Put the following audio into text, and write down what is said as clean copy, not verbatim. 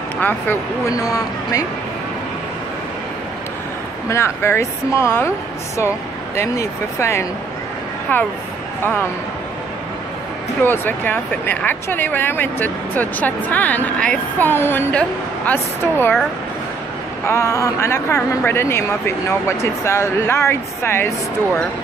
And for who know me, I'm not very small, so them need to find have clothes that can fit me. Actually, when I went to Chattan, I found a store, and I can't remember the name of it now, but it's a large size store.